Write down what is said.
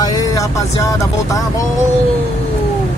Aê, rapaziada, voltamos!